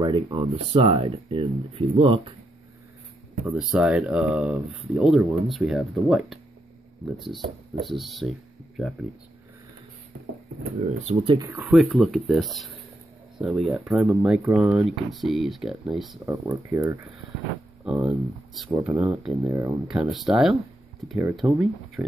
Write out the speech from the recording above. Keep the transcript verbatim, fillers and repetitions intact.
Writing on the side. And if you look on the side of the older ones, we have the white. This is, this is, see, Japanese. All right, so we'll take a quick look at this. So we got Prime Micron. You can see he's got nice artwork here on Scorponok in their own kind of style. Takara Tomy.